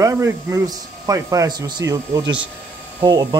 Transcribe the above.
DryRig moves quite fast. You'll see it'll just pull a